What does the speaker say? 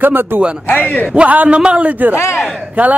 Kama duwana. Waxaana maqli jira.